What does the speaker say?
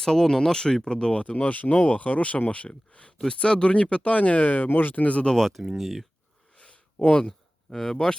Салону, на що її продавати? Вона ж нова, хороша машина. Тобто це дурні питання, можете не задавати мені їх. Он, бачите,